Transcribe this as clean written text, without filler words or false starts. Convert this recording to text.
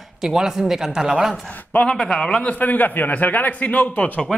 que igual hacen decantar la balanza. Vamos a empezar hablando de especificaciones. El Galaxy Note 8 cuenta